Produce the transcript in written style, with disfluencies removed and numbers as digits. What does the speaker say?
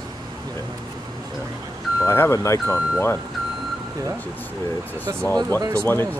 Yeah. Well, I have a Nikon 1. Yeah. It's a small one. It's a 1 inch.